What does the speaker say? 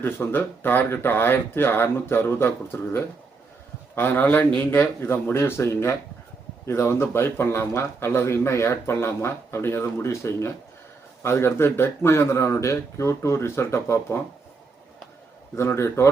வந்து டார்கெட்டு 1660ஆக கொடுத்துருக்குது. அதனால் நீங்கள் இதை முடிவு செய்யுங்க. இதை வந்து பை பண்ணலாமா அல்லது இன்னும் ஆட் பண்ணலாமா அப்படிங்கிறத முடிவு செய்யுங்க. அதுக்கடுத்து டெக் மகேந்திரனுடைய Q2 ரிசல்ட்டை பார்ப்போம். இதனுடைய டோட்டல்.